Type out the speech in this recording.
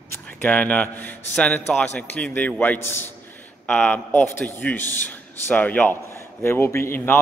Can sanitize and clean their weights after use. So yeah, there will be enough.